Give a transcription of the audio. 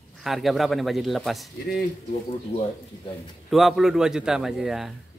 Harga berapa nih Pak Haji dilepas? Ini 22 juta ini. 22 juta Pak Haji ya.